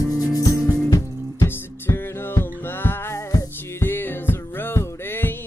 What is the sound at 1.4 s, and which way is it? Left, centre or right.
Music, left.